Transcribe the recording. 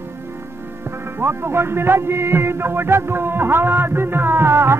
و په غوږ مې لګي د وډزو هوازونه.